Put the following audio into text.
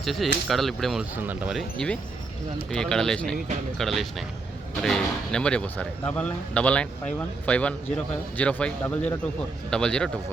వచ్చేసి కడలు ఇప్పుడే మొలుస్తుందంట. మరి ఇవి కడలు వేసినాయి, కడలు వేసినాయి. మరి నెంబర్ చెప్పు sir. 99 99 51 51 05 05 0024. 0024.